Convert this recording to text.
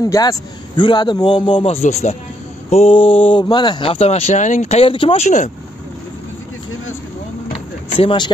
Gaz yuradi, muammo emas do'stlar. Xo'p, mana avtomashinaning qayerdagi mashina? Semashka.